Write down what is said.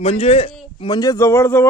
म्हणजे जवळजवळ.